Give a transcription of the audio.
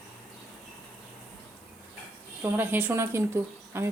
তোমরা হেসো না কিন্তু, আমি।